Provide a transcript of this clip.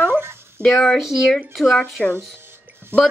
There are here two actions. But